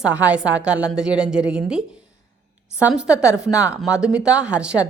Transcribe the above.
సహాయ సహకారాలు అందజేయడం జరిగింది. సంస్థ తరఫున మధుమిత, హర్ష.